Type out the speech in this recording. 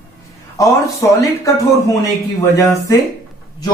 और सॉलिड कठोर होने की वजह से जो